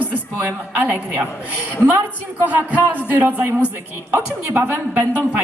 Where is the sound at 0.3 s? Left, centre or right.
Right.